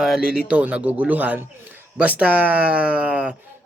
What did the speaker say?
Nalilito, naguguluhan. Basta.